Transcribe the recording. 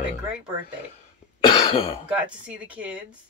A great birthday. Got to see the kids.